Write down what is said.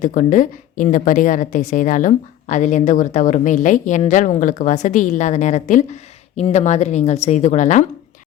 கொண்டு இந்த பரிகாரத்தை செய்தாலும் அதில் எந்த ஒரு தவறுமே இல்லை. என்றால் உங்களுக்கு வசதி இல்லாத நேரத்தில் இந்த மாதிரி நீங்கள் செய்து கொள்ளலாம்.